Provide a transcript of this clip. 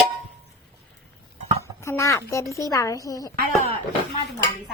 ခဏပြန်ပြီးပါမယ်ရှင်။ အဲ့တော့ကျမဒီမှာလေး။